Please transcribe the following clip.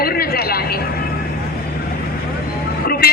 पूर्ण झाला आहे. कृपया.